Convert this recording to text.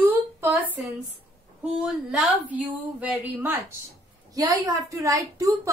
Two persons who love you very much. Here you have to write two